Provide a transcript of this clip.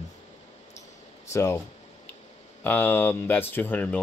So that's 200